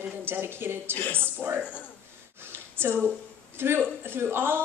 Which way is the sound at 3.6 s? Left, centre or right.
Right.